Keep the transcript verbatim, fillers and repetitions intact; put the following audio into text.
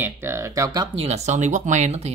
Nhạc uh, cao cấp như là Sony Walkman thì.